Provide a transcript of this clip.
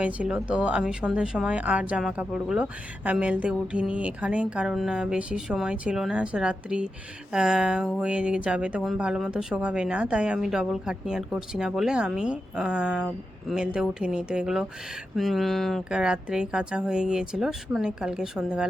হয়েছিল। তো আমি সন্ধ্যের সময় আর জামা কাপড়গুলো মেলতে উঠিনি এখানে, কারণ বেশি সময় ছিল না, রাত্রি হয়ে যাবে, তখন ভালো মতো শোকাবে না, তাই আমি ডবল খাটনি আর করছি না বলে আমি মেলতে উঠিনি। তো এগুলো রাত্রেই কাঁচা হয়ে গিয়েছিলো, মানে কালকে সন্ধ্যেবেলা।